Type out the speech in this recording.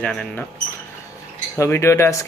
জানেন না। তো ভিডিওটা আজকে।